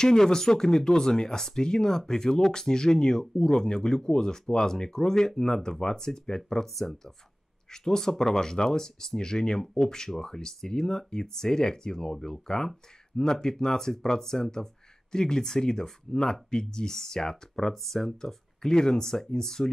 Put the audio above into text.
Лечение высокими дозами аспирина привело к снижению уровня глюкозы в плазме крови на 25%, что сопровождалось снижением общего холестерина и С-реактивного белка на 15%, триглицеридов на 50%, клиренса инсулина.